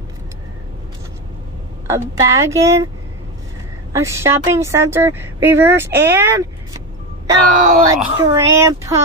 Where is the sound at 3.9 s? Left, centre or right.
Centre.